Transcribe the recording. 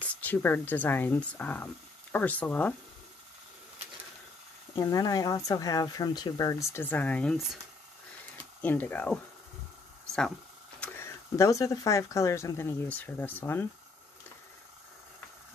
Twobird Designs Ursula. And then I also have from Two Birds Designs Indigo. So those are the 5 colors I'm going to use for this one.